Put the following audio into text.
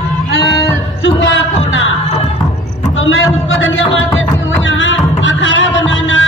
शुरुआत होना, तो मैं उसको धन्यवाद देती हूँ। यहाँ अखाड़ा बनाना।